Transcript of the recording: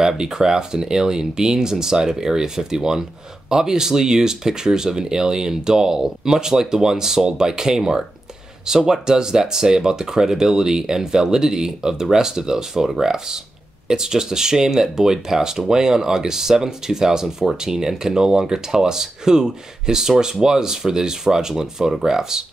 Gravity craft and alien beings inside of Area 51, obviously used pictures of an alien doll, much like the ones sold by Kmart. So what does that say about the credibility and validity of the rest of those photographs? It's just a shame that Boyd passed away on August 7th, 2014, and can no longer tell us who his source was for these fraudulent photographs.